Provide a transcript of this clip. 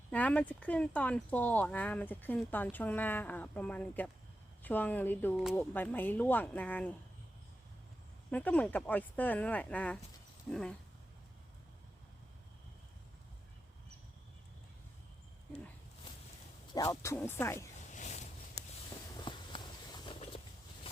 นะมันจะขึ้นตอน fall นะ มันจะขึ้นตอนช่วงหน้าประมาณกับช่วงฤดูใบไม้ร่วงนะคะนี่ มันก็เหมือนกับ oyster นั่นแหละนะเห็นไหม เดี๋ยวเอาถุงใส่